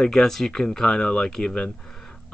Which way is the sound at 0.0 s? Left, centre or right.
Centre.